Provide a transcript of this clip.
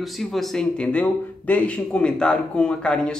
Se você entendeu, deixe um comentário com uma carinha.